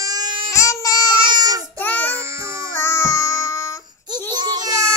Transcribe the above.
Nanas sudah tua, giginya.